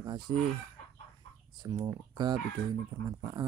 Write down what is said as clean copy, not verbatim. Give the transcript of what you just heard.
Terima kasih. Semoga video ini bermanfaat.